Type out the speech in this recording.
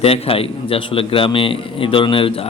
দেখাই যে আসলে গ্রামে এই ধরনের।